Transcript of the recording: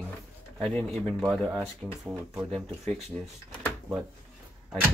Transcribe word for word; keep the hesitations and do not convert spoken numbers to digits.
I didn't even bother asking for, for them to fix this, but I